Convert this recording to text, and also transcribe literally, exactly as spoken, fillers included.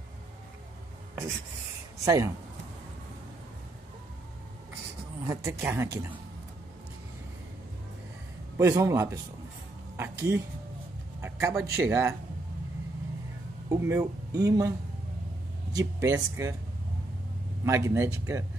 Sai não. Não vou ter que arranque não. Pois vamos lá, pessoal. Aqui acaba de chegar o meu imã de pesca magnética.